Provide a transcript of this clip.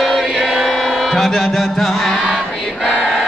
you. Da da da da. Happy.